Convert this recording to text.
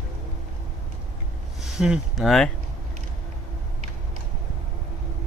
Nej.